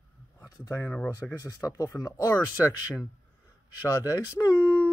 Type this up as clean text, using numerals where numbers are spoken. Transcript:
Lots of Diana Ross. I guess I stopped off in the R section. Sade Smooth.